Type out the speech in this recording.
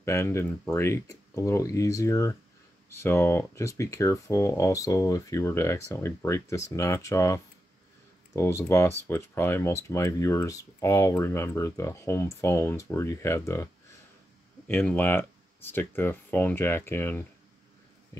Bend and break a little easier. So just be careful also if you were to accidentally break this notch off. Those of us, which probably most of my viewers all remember the home phones where you had the inlet, stick the phone jack in,